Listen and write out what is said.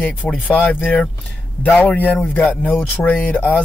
845 there. Dollar yen, we've got no trade.